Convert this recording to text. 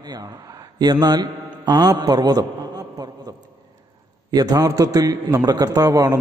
എന്നാൽ ആ പർവ്വതം യഥാർത്ഥത്തിൽ നമ്മുടെ കർത്താവാണെന്ന്.